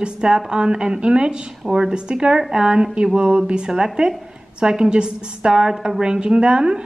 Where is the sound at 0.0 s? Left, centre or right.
Right.